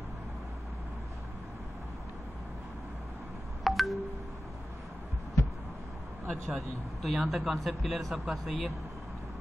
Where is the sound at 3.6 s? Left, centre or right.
Centre.